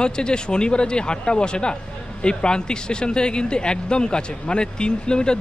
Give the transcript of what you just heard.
হচ্ছে যে শনিবারে যে হাটটা বসে না, এই প্রান্তিক স্টেশন থেকে কিন্তু একদম কাছে, মানে 3 কিলোমিটার।